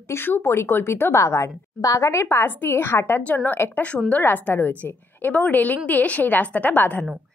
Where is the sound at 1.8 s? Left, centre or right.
Left.